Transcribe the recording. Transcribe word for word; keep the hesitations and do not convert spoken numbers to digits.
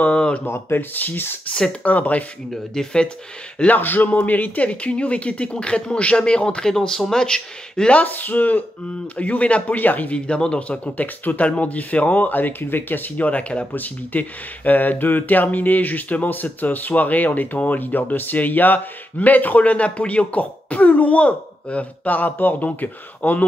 Je me rappelle six, sept un, bref, une défaite largement méritée avec une Juve qui était concrètement jamais rentrée dans son match. Là, ce hum, Juve-Napoli arrive évidemment dans un contexte totalement différent, avec une Vecchia Signora qui a la possibilité euh, de terminer justement cette soirée en étant leader de Serie A, mettre le Napoli encore plus loin euh, par rapport donc en